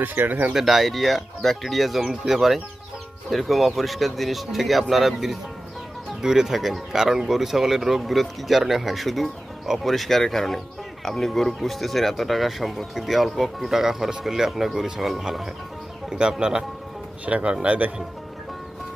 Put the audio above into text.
পরিষ্কার, এখান থেকে ডায়রিয়া ব্যাকটেরিয়া জমতে পারে। এরকম অপরিষ্কার জিনিস থেকে আপনারা দূরে থাকেন, কারণ গরু ছাগলের রোগ বিরোধ কী কারণে হয়? শুধু অপরিষ্কারের কারণে। আপনি গরু পুষতেছেন, এত টাকার সম্পদ, কিন্তু অল্প একটু টাকা খরচ করলে আপনার গরু ছাগল ভালো হয়, কিন্তু আপনারা সেটা করেন নাই। দেখেন।